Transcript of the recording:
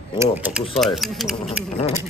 О, покусай.